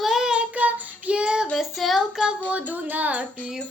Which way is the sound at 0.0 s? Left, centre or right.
Centre.